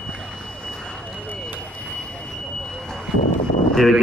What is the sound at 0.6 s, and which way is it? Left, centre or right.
Vehicle, centre.